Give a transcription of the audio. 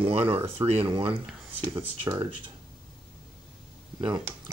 One or a 3-in-1. See if it's charged. No.